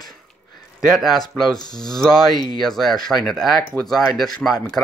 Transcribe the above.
Dit es bloos sea, sea scheen. Ekj wudd sajen, dit schmakjt mie